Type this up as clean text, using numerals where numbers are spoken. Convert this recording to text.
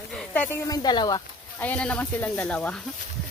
Tingnan mo yung dalawa. Ayan na naman silang dalawa.